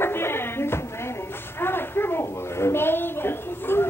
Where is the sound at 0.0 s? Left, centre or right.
Left.